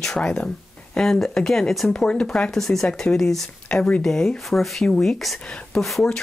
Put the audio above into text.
Try them. And again, it's important to practice these activities every day for a few weeks before.